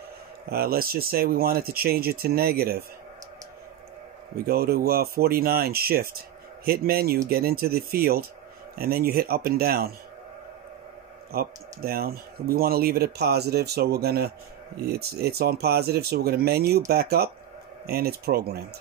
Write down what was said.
Let's just say we wanted to change it to negative. We go to 49, shift, hit menu, get into the field, and then you hit up and down. Up, down. We want to leave it at positive, so we're going to, it's on positive, so we're going to menu back up, and it's programmed.